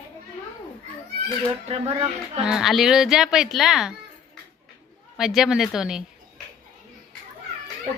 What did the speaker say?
ಅಲ್ಲಿ ಇಳಿಜಾಪ ಐತ್ಲಾ, ಮಜ್ಜಾ ಬಂದೈತವನಿ.